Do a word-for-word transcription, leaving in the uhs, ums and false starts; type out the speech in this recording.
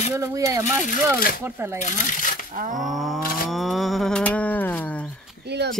Yo le voy a llamar y luego le corta la llamada. Ah. Y los